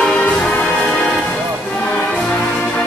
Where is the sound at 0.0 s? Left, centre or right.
Centre.